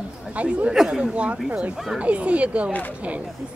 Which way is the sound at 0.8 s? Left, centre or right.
Centre.